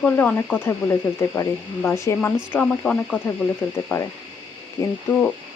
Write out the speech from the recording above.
করলে অনেক কথাই বলে ফেলতে পারি, বা সে মানুষটাও আমাকে অনেক কথাই বলে ফেলতে পারে, কিন্তু।